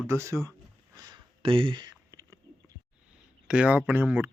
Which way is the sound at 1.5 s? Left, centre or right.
Right.